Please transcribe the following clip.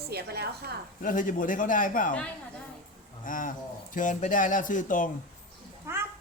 เสียไปแล้วค่ะ แล้วเธอจะบวชให้เขาได้เปล่า ได้ค่ะได้ เชิญไปได้แล้วซื่อตรง ครับ